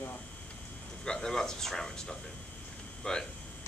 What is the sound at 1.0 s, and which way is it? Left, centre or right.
Speech, centre.